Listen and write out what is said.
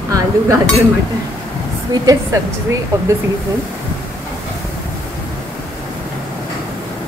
आलू गाजर मटर, sweetest sabzi of the season.